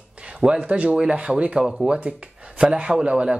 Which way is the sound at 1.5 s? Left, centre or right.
Centre.